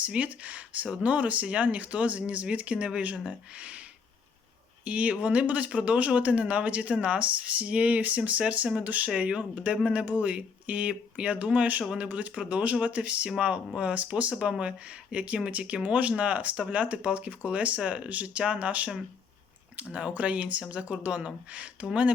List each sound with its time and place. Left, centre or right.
0.0 s speech: right
4.9 s speech: right
9.0 s speech: right
19.9 s speech: right